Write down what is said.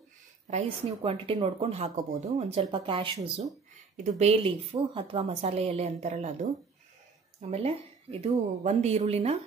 Rice ನೀವು quantity ನೋಡ್ಕೊಂಡು ಹಾಕೋಬೋದು. ಒಂದು ಸ್ವಲ್ಪ ಕ್ಯಾಶ್ಯೂಸು, ಇದು ಬೇ ಲೀಫು ಅಥವಾ ಮಸಾಲೆ ಎಲೆ ಅಂತಾರಲ್ಲ ಅದು. ಆಮೇಲೆ ಇದು ಒಂದು ಈರುಳ್ಳಿನ.